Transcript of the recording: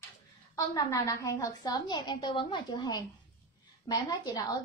Ưng đầm nào đặt hàng thật sớm nha em tư vấn và chừa hàng. Mà em thấy chị nào ở.